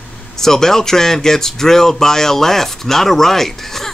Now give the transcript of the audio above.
So Beltran gets drilled by a left, not a right.